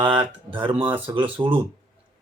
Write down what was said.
धर्म सगळं सोडून.